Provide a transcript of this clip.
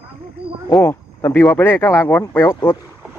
โอ้ตันปีว่าไปเลยข้างล่างก่อนไปเอาตัว